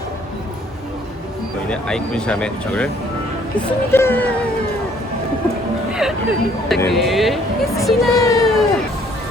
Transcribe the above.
저희는 아이콘시암에 도착을 했습니다. 네. 했습니다.